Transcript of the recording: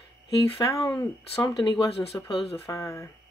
He found something he wasn't supposed to find.